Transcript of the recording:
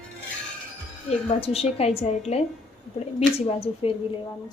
એક બાજુ શેકાઈ જાય એટલે આપણે બીજી બાજુ ફેરવી લેવાનું.